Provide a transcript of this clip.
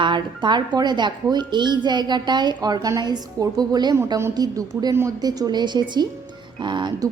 আর তারপরে দেখো এই জায়গাটায় অর্গানাইজ করব বলে মোটামুটি দুপুরের মধ্যে চলে এসেছি।